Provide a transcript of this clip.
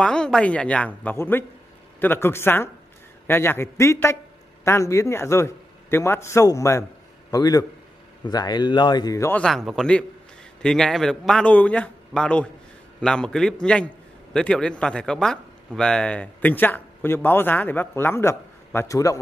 Thoáng bay nhẹ nhàng và hút mic, tức là cực sáng. Nghe nhạc thì tí tách tan biến nhẹ rơi, tiếng bass sâu mềm và uy lực, giải lời thì rõ ràng và còn niệm. Thì ngày em về được ba đôi nhé, ba đôi. Làm một clip nhanh giới thiệu đến toàn thể các bác về tình trạng cũng như báo giá để bác nắm được và chủ động.